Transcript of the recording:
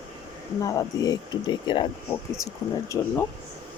নাড়া দিয়ে একটু ডেকে রাখবো কিছুক্ষণের জন্য।